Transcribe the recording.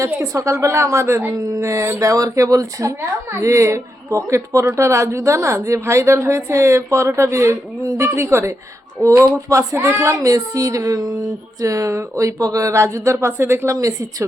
আজকে সকালবেলা আমার দেওরকে বলছি যে পকেট পরোটা রাজুদা না, যে ভাইরাল হয়েছে পরোটা বিক্রি করে, ও পাশে দেখলাম মেসির, ওই রাজুদার পাশে দেখলাম মেসির ছবি।